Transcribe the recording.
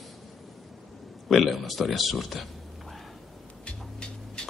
Quella è una storia assurda.